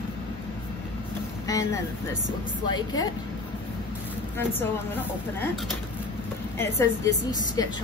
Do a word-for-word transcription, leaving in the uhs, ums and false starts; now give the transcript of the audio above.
And then this looks like it. And so I'm gonna open it. And it says Disney Stitch.